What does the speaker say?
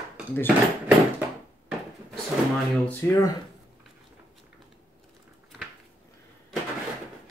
This is some manuals here.